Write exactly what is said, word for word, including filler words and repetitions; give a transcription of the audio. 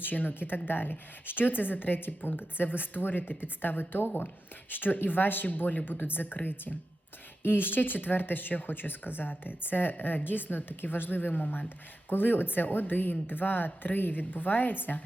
І так далі. Що це за третій пункт? Це ви створюєте підстави того, що і ваші болі будуть закриті. І ще четверте, що я хочу сказати, це дійсно такий важливий момент. Коли оце один, два, три відбувається,